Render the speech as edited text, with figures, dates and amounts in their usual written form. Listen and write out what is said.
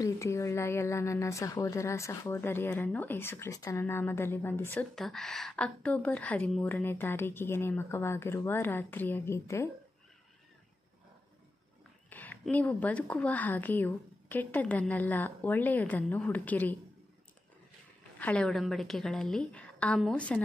ಪ್ರೀತಿಯುಳ್ಳ ಎಲ್ಲ ನನ್ನ ಸಹೋದರ ಸಹೋದರಿಯರನ್ನು ಯೇಸುಕ್ರಿಸ್ತನ ನಾಮದಲ್ಲಿ ವಂದಿಸುತ್ತಾ ಅಕ್ಟೋಬರ್ 13ನೇ ತಾರೀಕಿಗೆ ನೇಮಕವಾಗಿರುವ ರಾತ್ರಿಯ ಗೀತೆ. ನೀವು ಬದುಕುವ ಹಾಗೆಯೂ ಕೆಟ್ಟದ್ದನ್ನಲ್ಲ ಒಳ್ಳೆಯದನ್ನು ಹುಡುಕಿರಿ. ಹಳೆ ಒಡಂಬಡಿಕೆಗಳಲ್ಲಿ ಆಮೋಸನ.